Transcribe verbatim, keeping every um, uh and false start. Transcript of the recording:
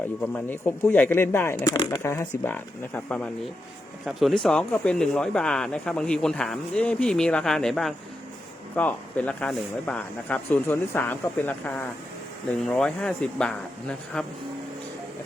อยู่ประมาณนี้ผู้ใหญ่ก็เล่นได้นะครับ ราคา ห้าสิบ บาทนะครับ ประมาณนี้นะครับ ส่วนที่ สอง ก็เป็น หนึ่งร้อย บาทนะครับ บางทีคนถามเอ๊ะพี่มีราคาไหนบ้าง ก็เป็นราคา หนึ่งร้อย บาทนะครับ ส่วนส่วนที่ สาม ก็เป็นราคา หนึ่งร้อยห้าสิบ บาทนะครับ